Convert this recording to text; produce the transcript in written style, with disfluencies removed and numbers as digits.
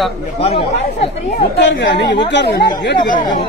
பாருங்க, உட்காருங்க, நீங்க உட்காருங்க, நான் கேட்டுக்கிறேன்.